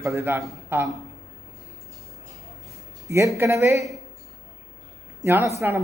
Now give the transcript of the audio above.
அதுதான். ஆம், ஏற்கனவே ஞானஸ்நானம்.